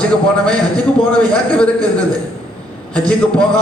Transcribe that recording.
ஹஜ்ஜுக்கு போனவன், ஹஜ்ஜுக்கு போனவன் ஏக்கம் இருக்கின்றது. ஹஜ்ஜுக்கு போக.